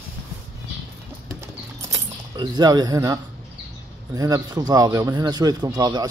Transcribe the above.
الزاوية هنا من هنا بتكون فاضية، ومن هنا شوي تكون فاضية.